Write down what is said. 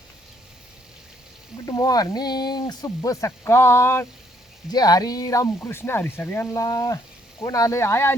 Good morning, शुभ सकाळ. जय हरी रामकृष्ण हरी सगळ्यांना. कोण आले? आय.